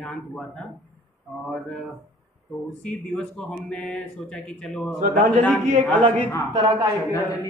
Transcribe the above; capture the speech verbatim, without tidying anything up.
देहांत हुआ था और तो उसी दिवस को हमने सोचा कि चलो श्रद्धांजलि की एक अलग ही हाँ, तरह का एक श्रद्धांजलि।